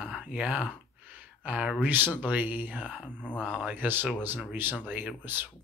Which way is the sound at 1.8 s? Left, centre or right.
Right.